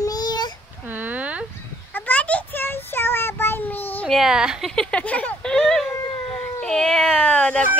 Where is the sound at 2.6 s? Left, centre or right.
Left.